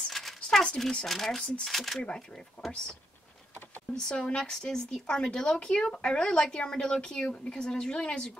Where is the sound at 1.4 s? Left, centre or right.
Left.